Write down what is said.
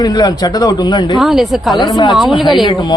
ఇందులో చెడ్డది ఒకటి ఉందండి. లేదు సార్, కలర్స్ మామూలుగా లేవు.